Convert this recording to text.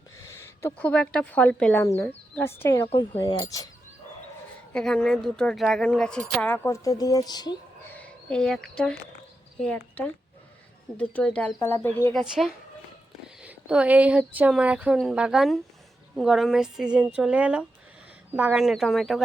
তো খুব একটা ফল পেলাম না, গাছটা এরকম হয়ে আছে। এখানে দুটো ড্রাগন গাছের চারা করতে দিয়েছি, এই একটা এই একটা, দুটোই ডালপালা বেরিয়ে গেছে। তো এই হচ্ছে আমার এখন বাগান। গরমের সিজন চলে এলো, বাগানে টমেটো।